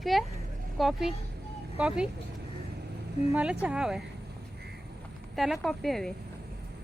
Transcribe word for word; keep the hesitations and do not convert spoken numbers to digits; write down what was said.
Coffee coffee मला चहा हवा आहे, त्याला कॉफी हवी.